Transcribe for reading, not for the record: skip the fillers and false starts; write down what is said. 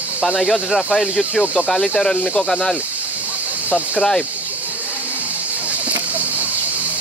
Παναγιώτης Ραφαήλ YouTube, το καλύτερο ελληνικό κανάλι. Subscribe.